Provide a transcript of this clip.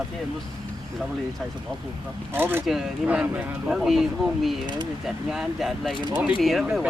ที่อนุสาวรีย์ชัยสมรภูมิครับ อ๋อไปเจอที่นั่นแล้วมีผู้มีจัดงานจัดอะไรกันไม่มีแล้วไม่ไหว